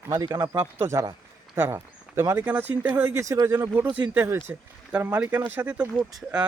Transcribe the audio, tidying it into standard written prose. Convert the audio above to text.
মালিকানা প্রাপ্ত যারা, তারা তো মালিকানা ছিনতাই হয়ে গিয়েছিল, ওই জন্য ভোটও ছিনতাই হয়েছে। কারণ মালিকানার সাথে তো ভোট।